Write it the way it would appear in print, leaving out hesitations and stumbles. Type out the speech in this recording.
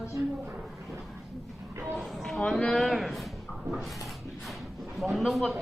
저는 먹는 것.